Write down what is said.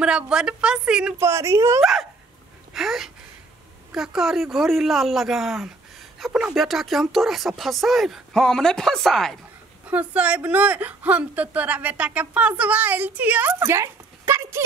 हमरा बड पसीन पड़ी हो। है कारी घोड़ी लाल लगाम, अपना बेटा के हम तोरा से फसाइब? हम नहीं फसाइब। फसाइब नहीं, हम तो तोरा बेटा के फंसवाइल छियो। गे। करकी।